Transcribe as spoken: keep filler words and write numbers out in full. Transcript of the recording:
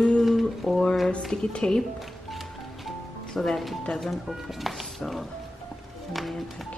Glue or sticky tape so that it doesn't open. So, and then I